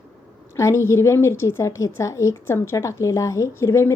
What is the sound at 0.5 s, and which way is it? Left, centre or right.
Speech, left.